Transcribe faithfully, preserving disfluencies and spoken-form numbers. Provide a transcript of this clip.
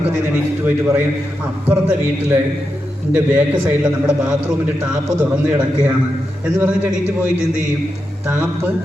നിന്ന് എണീറ്റിട്ട് പോയിട്ട് പറയും, അപ്പുറത്തെ വീട്ടിലെ എന്റെ ബാക്ക് സൈഡിലെ നമ്മുടെ ബാത്റൂമിന്റെ ടാപ്പ് തുറന്ന് കിടക്കുകയാണ് എന്ന് പറഞ്ഞിട്ട് എണീറ്റ് പോയിട്ട് എന്ത് ചെയ്യും? ടാപ്പ്.